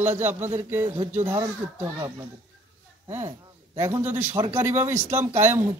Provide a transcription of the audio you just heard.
আল্লাহ যে আপনাদেরকে ধৈর্য ধারণ করতে হবে আপনাদের। হ্যাঁ, এখন যদি সরকারিভাবে ইসলাম কায়েম হতো।